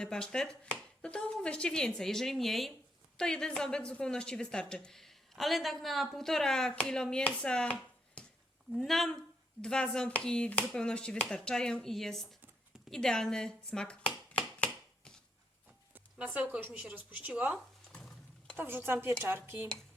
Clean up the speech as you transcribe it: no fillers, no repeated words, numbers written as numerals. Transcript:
Pasztet, no to weźcie więcej. Jeżeli mniej, to jeden ząbek w zupełności wystarczy. Ale tak na 1,5 kilo mięsa nam dwa ząbki w zupełności wystarczają i jest idealny smak. Masełko już mi się rozpuściło, to wrzucam pieczarki.